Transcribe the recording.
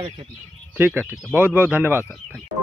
खेत में। ठीक है, ठीक है, बहुत बहुत धन्यवाद sir, thank you.